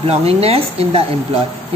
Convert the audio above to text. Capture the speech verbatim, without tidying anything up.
Belongingness in the employee.